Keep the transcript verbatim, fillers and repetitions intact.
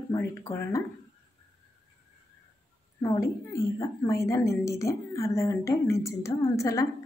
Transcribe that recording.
ಮಾಡಿಟ್ಕೊಳ್ಳೋಣ. ನೋಡಿ, ಈಗ ಮೈದಾ ನೆಂದಿದೆ, ಅರ್ಧ ಗಂಟೆ ನೆನೆಸಿದ್ದು. ಒಂದು ಸಲ.